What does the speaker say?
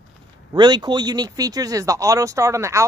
Really cool, unique features is the auto start on the